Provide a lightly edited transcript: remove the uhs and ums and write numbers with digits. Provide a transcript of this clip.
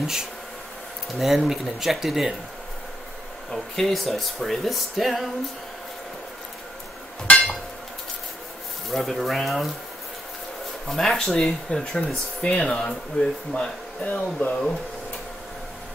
And then we can inject it in. Okay, so I spray this down, rub it around. I'm actually going to turn this fan on with my elbow.